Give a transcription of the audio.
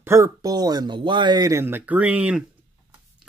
Purple and the white and the green.